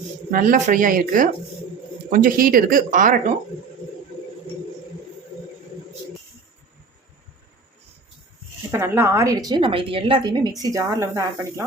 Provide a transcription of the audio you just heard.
நல்லா ஃப்ரை ஆகிருக்கு. கொஞ்சம் ஹீட் இருக்குது, ஆறட்டும். இப்போ நல்லா ஆறிடுச்சு. நம்ம இது எல்லாத்தையுமே மிக்சி ஜாரில் வந்து ஆட் பண்ணிக்கலாம்.